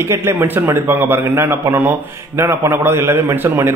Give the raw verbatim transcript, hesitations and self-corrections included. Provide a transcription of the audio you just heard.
டிக்கெட்லேயே mention பண்ணியிருப்பாங்க பாருங்க, என்னென்ன பண்ணணும் என்னென்ன பண்ணக்கூடாது எல்லாமே மென்ஷன் பண்ணி.